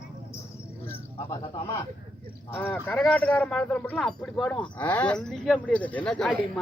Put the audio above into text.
பாப்பா சத்தம் அம்மா. கரகாட்டுக்காரன் மரத்துல மட்டும் அப்படி பாடுவான். சொல்லிக்க முடியாது. என்ன சொல்ற? அடி.